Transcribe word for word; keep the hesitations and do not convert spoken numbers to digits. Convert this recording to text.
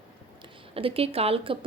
ಅದಕ್ಕೆ ಕಾಲು ಕಪ್.